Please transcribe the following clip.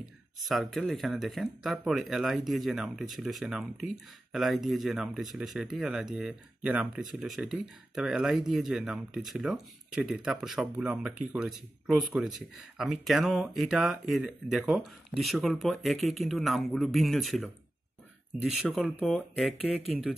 Circle এখানে দেখেন, তারপরে এলআই দিয়ে যে নামটি ছিল সে নামটি, এলআই দিয়ে যে নামটি ছিল সেটি, এলআই দিয়ে যে নামটি ছিল সেটি, তারপর এলআই দিয়ে যে নামটি ছিল সেটি, তারপর সবগুলো আমরা কি করেছি, ক্লোজ করেছি। আমি কেন এটা এর দেখো দৃশ্যকল্প একে কিন্তু নামগুলো ভিন্ন ছিল, দৃশ্যকল্প একে কিন্তু।